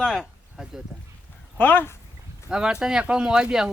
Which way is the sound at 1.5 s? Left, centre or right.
Left.